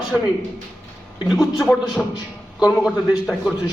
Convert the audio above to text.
আসামি একটি উচ্চ পদস্থ কর্মকর্তা দেশ ত্যাগ করেছেন।